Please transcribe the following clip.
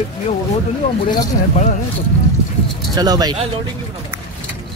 वो तो नहीं, वो मुड़ेगा तो है बड़ा है। चलो भाई।